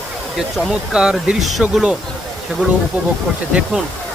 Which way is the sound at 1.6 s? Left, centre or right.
Centre.